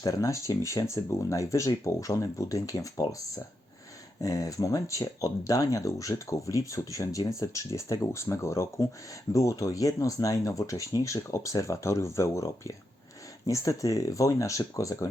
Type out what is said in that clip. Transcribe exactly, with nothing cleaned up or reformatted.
Czternaście miesięcy był najwyżej położonym budynkiem w Polsce. W momencie oddania do użytku w lipcu tysiąc dziewięćset trzydziestego ósmego roku było to jedno z najnowocześniejszych obserwatoriów w Europie. Niestety wojna szybko zakończyła.